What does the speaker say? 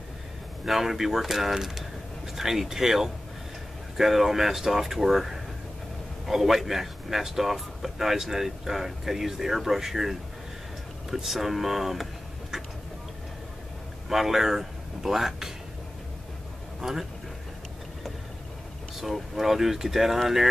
Now I'm going to be working on this tiny tail. I've got it all masked off to where all the white masked off, but now I just got to use the airbrush here and put some Modulaire black on it. So what I'll do is get that on there.